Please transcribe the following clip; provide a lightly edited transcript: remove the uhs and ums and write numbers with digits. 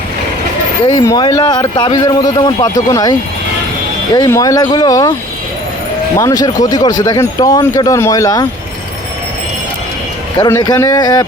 এই ময়লা আর তাবিজের মধ্যে তেমন পার্থক্য নাই। এই ময়লাগুলো মানুষের ক্ষতি করছে। দেখেন টন কে টন ময়লা, কারণ এখানে।